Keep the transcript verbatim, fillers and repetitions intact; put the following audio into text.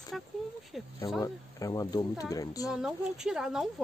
Tá como, Chico? É uma, é uma dor muito grande. Não, não vão tirar, não vão.